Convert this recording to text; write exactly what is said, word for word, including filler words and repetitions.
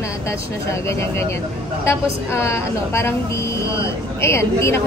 Na-attach na siya, ganyan, ganyan. Tapos, ah, ano, parang di, ayan, hindi na.